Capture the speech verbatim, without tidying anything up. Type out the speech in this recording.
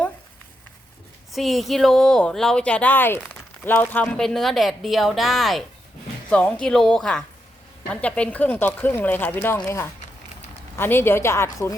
สี่กิโลเราจะได้เราทำเป็นเนื้อแดดเดียวได้ สองกิโลค่ะ มันจะเป็นครึ่งต่อครึ่งเลยค่ะพี่น้องนี่ค่ะ อันนี้เดี๋ยวจะอัดสุญ